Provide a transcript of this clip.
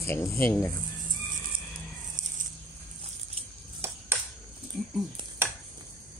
แข็งแห้งนะครับ